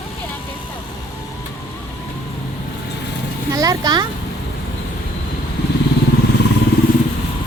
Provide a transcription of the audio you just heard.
நல்லா இருக்கா?